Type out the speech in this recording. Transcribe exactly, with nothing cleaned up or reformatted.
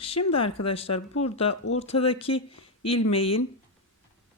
Şimdi arkadaşlar burada ortadaki ilmeğin.